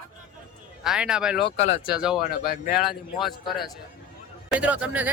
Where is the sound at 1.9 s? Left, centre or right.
Centre.